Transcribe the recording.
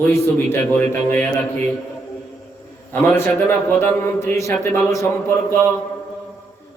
ওই ছবিটা ঘরে টাঙ্গাইয়া রাখে। আমার সাথে না প্রধানমন্ত্রীর সাথে ভালো সম্পর্ক।